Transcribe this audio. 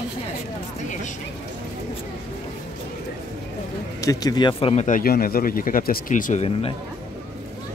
Και έχει και διάφορα μεταγιόν εδώ, λογικά κάποια skills σου δίνουνε.